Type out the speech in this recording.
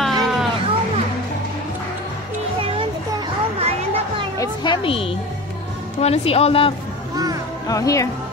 It's heavy. You want to see Olaf? Oh, here.